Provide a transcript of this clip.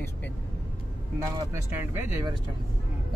इस पे ना अपने स्टैंड पे, जयवर स्टैंड।